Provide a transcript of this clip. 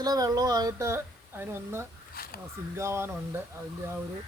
വെള്ളവുമായിട്ട് അതിനൊന്ന് സിങ്കാവാനുണ്ട്. അതിന്റെ ആ ഒരു.